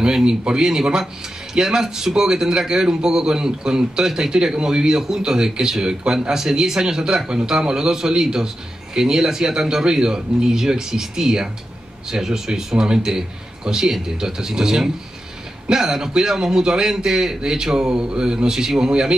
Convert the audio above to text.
No es ni por bien ni por mal. Y además supongo que tendrá que ver un poco con toda esta historia que hemos vivido juntos, de que yo, hace 10 años atrás, cuando estábamos los dos solitos, que ni él hacía tanto ruido, ni yo existía. O sea, yo soy sumamente consciente de toda esta situación. Nada, nos cuidábamos mutuamente, de hecho nos hicimos muy amigos.